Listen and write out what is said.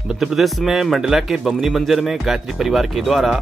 मध्य प्रदेश में मंडला के बमनी बंजर में गायत्री परिवार के द्वारा